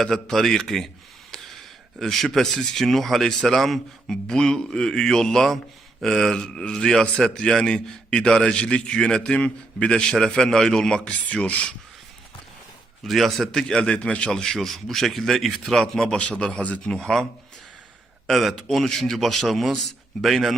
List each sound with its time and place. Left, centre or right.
0.0 s a man's voice: centre
1.3 s a sound: centre
2.0 s a man's voice: centre; by 11.7 s left
13.1 s a man's voice: centre
13.9 s a man's voice: left
14.3 s a man's voice: centre
16.1 s a man's voice: left
16.9 s a man's voice: centre
18.3 s a man's voice: centre